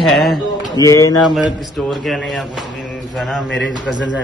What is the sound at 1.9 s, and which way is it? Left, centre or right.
A man's voice, centre.